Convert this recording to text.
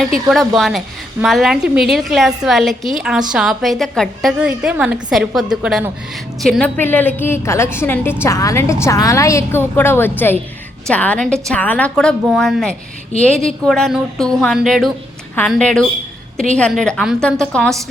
Quality కూడా బాగున్నాయి. మళ్ళాంటి middle class వాళ్ళకి ఆ షాప్ అయితే కరెక్ట్గా అయితే మనకు సరిపోద్ది కూడాను. చిన్నపిల్లలకి కలెక్షన్ అంటే చాలా అంటే చాలా ఎక్కువ కూడా వచ్చాయి. చాలా అంటే చాలా కూడా బాగున్నాయి. ఏది కూడాను 200, 100, 300 అంతంత కాస్ట్.